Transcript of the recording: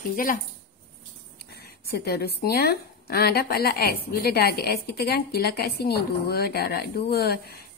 Je lah. Seterusnya, dapatlah X. Bila dah ada X, kita gantilah kat sini. 2 darab 2.